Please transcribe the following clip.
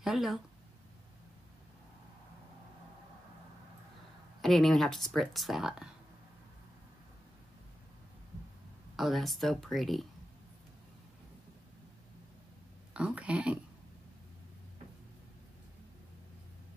Hello. I didn't even have to spritz that. Oh, that's so pretty. Okay.